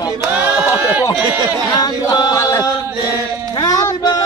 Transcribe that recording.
Happy birthday. Happy.